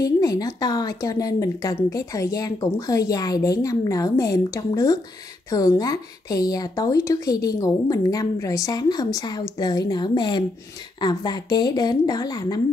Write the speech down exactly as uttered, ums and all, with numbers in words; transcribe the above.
Miếng này nó to cho nên mình cần cái thời gian cũng hơi dài để ngâm nở mềm trong nước. Thường á thì tối trước khi đi ngủ mình ngâm rồi sáng hôm sau đợi nở mềm. À, và kế đến đó là nấm.